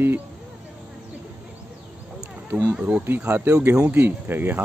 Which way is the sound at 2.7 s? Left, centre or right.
Centre.